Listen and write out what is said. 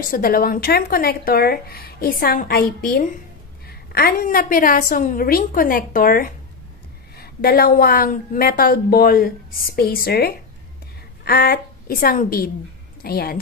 So, dalawang charm connector, isang eye pin, 6 na pirasong ring connector, dalawang metal ball spacer, at isang bead. Ayan.